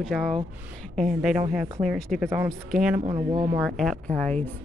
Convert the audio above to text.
Y'all, and they don't have clearance stickers on them. Scan them on the Walmart app, guys.